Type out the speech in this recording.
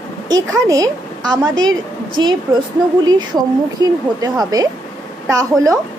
এখানে আমাদের যে প্রশ্নগুলির সম্মুখীন হতে হবে তা হলো,